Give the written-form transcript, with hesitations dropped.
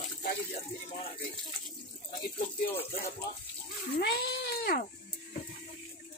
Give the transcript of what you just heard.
Kagi si Ate ni mga kay. Nang itlog tiyo, dada po. Meow.